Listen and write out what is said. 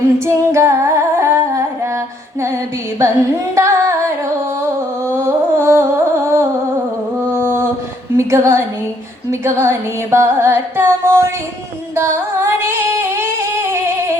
Chinkara Nabi ಬಂದಾರೋ. മികവാനെ മികവാനെ ബാത്തമൊഴിന്താനേ.